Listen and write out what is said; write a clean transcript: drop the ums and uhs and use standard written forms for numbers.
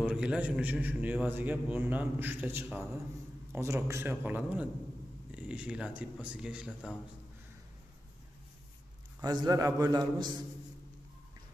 To'g'ri keladi, shuning uchun shuni evaziga bundan 3 ta chiqadi. Ozroq kusay qoladi, mana eshiklar tepasiga ishlatamiz. Azizlar, oboylarimiz.